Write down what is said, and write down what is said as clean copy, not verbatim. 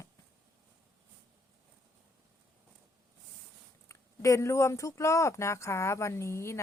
เด่นรวมทุกรอบนะคะวันนี้นะ